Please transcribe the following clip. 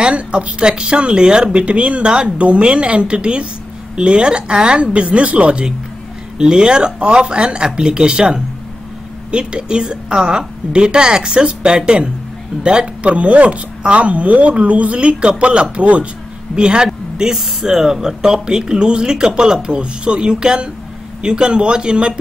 An abstraction layer between the domain entities layer and business logic layer of an application. It is a data access pattern that promotes a more loosely coupled approach. We had this topic, loosely coupled approach, so you can watch in my